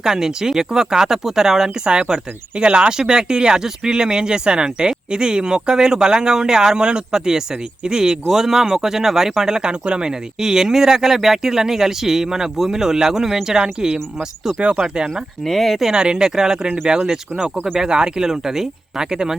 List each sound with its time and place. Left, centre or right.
0.0 s speech: centre
1.8 s speech: right
15.1 s speech: centre
15.8 s speech: centre